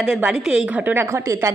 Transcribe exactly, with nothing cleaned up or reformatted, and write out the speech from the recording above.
যাদের বাড়িতে এই ঘটনা ঘটে।